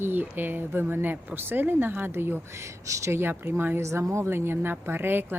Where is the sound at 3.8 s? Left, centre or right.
Right.